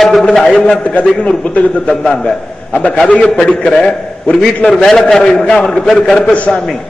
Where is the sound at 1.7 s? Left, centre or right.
Centre.